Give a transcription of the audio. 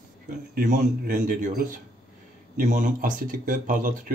Şöyle limon rendeliyoruz. Limonun asitik ve parlatıcı.